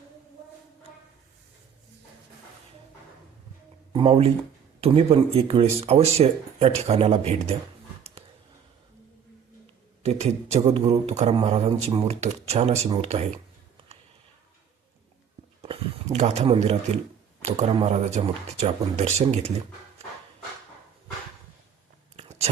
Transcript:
माऊली, तुम्ही पण एक वेळेस अवश्य या ठिकाणाला भेट द्या. तेथे जगद्गुरू तुकाराम महाराजांची मूर्त छान अशी मूर्त आहे. गाथा मंदिरातील तुकाराम महाराजांच्या मूर्तीचे आपण दर्शन घेतले.